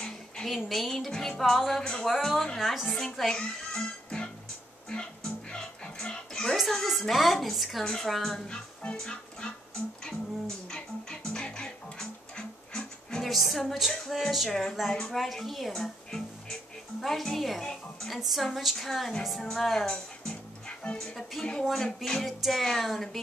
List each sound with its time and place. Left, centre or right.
0.5 s speech: centre
3.3 s music: centre
6.5 s speech: centre
7.8 s speech: centre
8.9 s music: centre
13.2 s speech: centre
19.9 s music: centre
20.8 s speech: left
21.1 s speech: centre